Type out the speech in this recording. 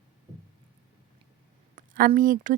আমি একটু।